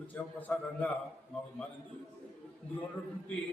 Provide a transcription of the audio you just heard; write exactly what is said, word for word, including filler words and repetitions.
చేప ప్రసాదంగా మాకు మారింది. ఇందులో ఉన్నటువంటి.